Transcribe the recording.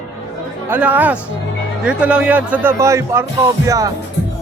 Alakas! Dito lang yan sa The Vibe, Arcovia.